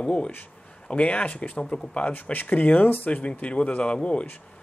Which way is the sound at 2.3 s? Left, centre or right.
Left.